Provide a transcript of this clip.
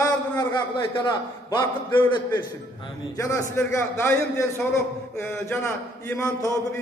Баардыгыңарга Кудай Таала бакыт, дөөлөт берсин. Жана силерге дайым ден соолук жана иман, тобук.